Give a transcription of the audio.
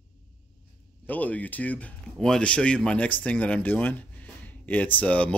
Hello YouTube. I wanted to show you my next thing that I'm doing. It's a